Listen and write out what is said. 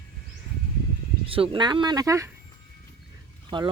สูบน้ำมานะคะ ขอ